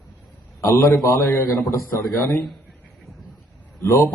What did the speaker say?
అల్లరి బాలయ్యగా కనపడుస్తాడు కానీ లోపల.